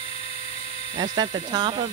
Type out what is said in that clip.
That's at the top of